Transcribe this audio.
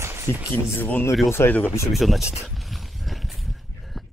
一気にズボンの両サイドがびしょびしょになっちゃった。